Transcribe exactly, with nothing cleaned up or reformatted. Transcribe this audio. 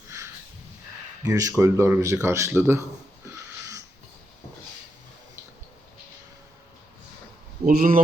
Giriş koridor bizi karşıladı. Uzunlamasına.